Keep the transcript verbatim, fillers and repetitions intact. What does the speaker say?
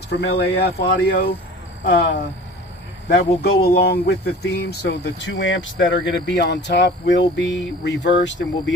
From L A F Audio uh, that will go along with the theme. So the two amps that are gonna be on top will be reversed and will be